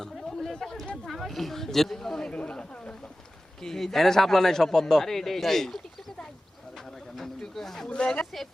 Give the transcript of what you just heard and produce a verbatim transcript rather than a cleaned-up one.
এনে শাপলা নাই, সব পদ্ম।